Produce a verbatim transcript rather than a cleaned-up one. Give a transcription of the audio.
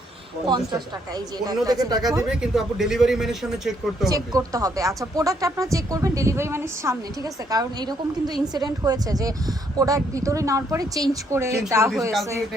পঞ্চাশ টাকা। এই যে এটা একটা আছে পণ্য দেখে টাকা দেখুন। দিবে, কিন্তু আপু ডেলিভারি ম্যানের সামনে চেক করতে হবে। চেক করতে হবে। আচ্ছা, প্রোডাক্ট আপনারা চেক করবেন ডেলিভারি ম্যানের সামনে, ঠিক আছে? কারণ এরকম কিন্তু ইনসিডেন্ট হয়েছে যে প্রোডাক্ট ভিতরে নেওয়ার পরে চেঞ্জ করে দেওয়া চেঞ্জ করে দিয়েছে। হয়েছে। কালকে।